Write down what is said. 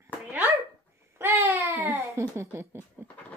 There we go.